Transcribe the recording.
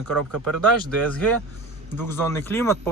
Коробка передач, DSG, двохзонний клімат.